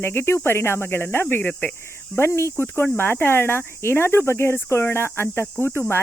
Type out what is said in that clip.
Negative ಪರಿಣಾಮಗಳನ್ನ ಬೀರುತ್ತೆ. ಬನ್ನಿ, ಕೂತ್ಕೊಂಡು ಮಾತಾಡೋಣ, ಏನಾದ್ರೂ ಬಗೆಹರಿಸ್ಕೊಳ್ಳೋಣ ಅಂತ ಕೂತು.